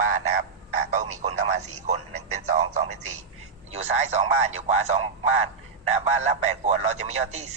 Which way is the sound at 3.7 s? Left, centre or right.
Right.